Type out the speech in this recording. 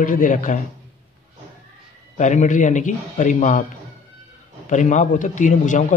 दे रखा है, पेरीमीटर यानी कि परिमाप। परिमाप होता है तीनों भुजाओं का।